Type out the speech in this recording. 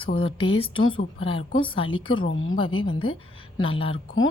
So டேஸ்ட்டும் சூப்பராக இருக்கும். சளிக்கு ரொம்பவே வந்து நல்லாயிருக்கும்.